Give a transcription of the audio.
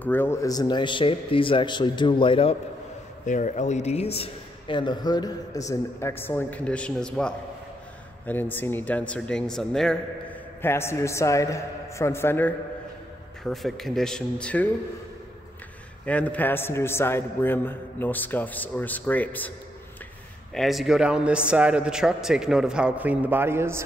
Grill is in nice shape. These actually do light up. They are LEDs, and the hood is in excellent condition as well. I didn't see any dents or dings on there. Passenger side front fender, perfect condition too. And the passenger side rim, no scuffs or scrapes. As you go down this side of the truck, take note of how clean the body is.